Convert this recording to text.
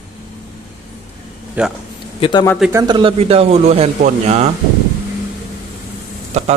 Ya, kita matikan terlebih dahulu handphonenya. Tekan.